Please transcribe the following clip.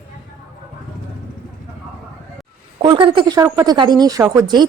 কলকাতা থেকে সড়কপথে গাড়ি নিয়ে সহজেই।